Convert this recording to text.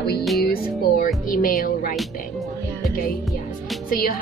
We use for email writing. Yes. Okay, yes. So you